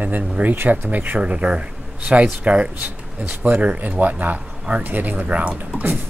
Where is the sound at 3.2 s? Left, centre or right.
Right.